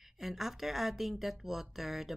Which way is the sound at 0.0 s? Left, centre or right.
Centre.